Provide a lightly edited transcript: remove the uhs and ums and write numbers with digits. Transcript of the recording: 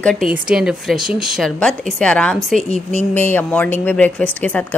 का tasty and refreshing शरबत। इसे आराम से इवनिंग में या मॉर्निंग में ब्रेकफास्ट के साथ।